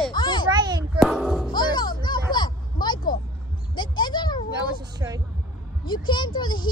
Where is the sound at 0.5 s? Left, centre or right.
Centre.